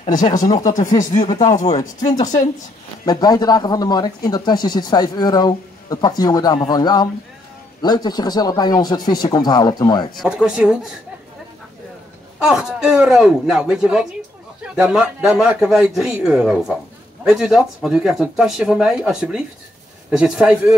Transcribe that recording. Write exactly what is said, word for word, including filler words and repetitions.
En dan zeggen ze nog dat de vis duur betaald wordt. twintig cent. Met bijdrage van de markt. In dat tasje zit vijf euro. Dat pakt die jonge dame van u aan. Leuk dat je gezellig bij ons het visje komt halen op de markt. Wat kost die hoed? acht euro. Nou, weet je wat? Daar, ma- daar maken wij drie euro van. Weet u dat? Want u krijgt een tasje van mij, alsjeblieft. Daar zit vijf euro.